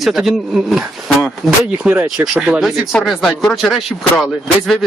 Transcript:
Тоді де їхні речі, якщо була міліція? До сих пор не знають. Коротше, речі вкрали, десь вивезли.